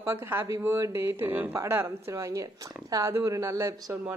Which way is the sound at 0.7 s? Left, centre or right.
Right.